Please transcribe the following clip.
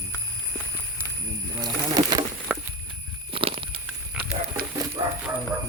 Barajana.